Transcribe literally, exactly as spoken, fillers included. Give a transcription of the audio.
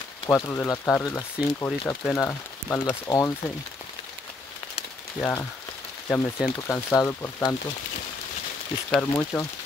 cuatro de la tarde, las cinco, ahorita apenas van las once. Ya, ya me siento cansado por tanto piscar mucho.